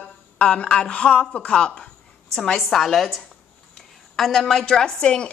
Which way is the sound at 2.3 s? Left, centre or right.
Centre.